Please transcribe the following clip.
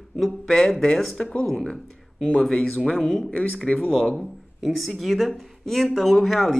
no pé desta coluna. 1 vezes 1 é 1, eu escrevo logo em seguida, e então eu realizo.